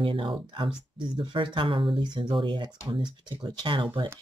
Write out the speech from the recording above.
You know, this is the first time I'm releasing zodiacs on this particular channel, but